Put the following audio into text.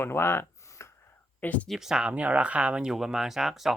ว่า S23 เนี่ยราคามันอยู่ประมาณสัก